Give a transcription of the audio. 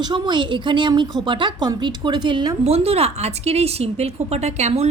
সময়ে এখানে আমি খোপাটা কমপ্লিট করে ফেললাম। বন্ধুরা, আজকের এই সিম্পল খোপাটা কেমন